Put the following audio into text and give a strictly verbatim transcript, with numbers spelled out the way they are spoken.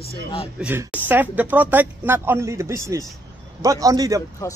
Save the protect not only the business, but only the.